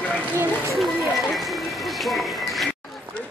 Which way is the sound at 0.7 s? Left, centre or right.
Centre.